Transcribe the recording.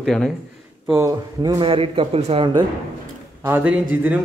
ഇപ്പോൾ new married couples ആയതുകൊണ്ട് ആതിരയും ജിതിനും.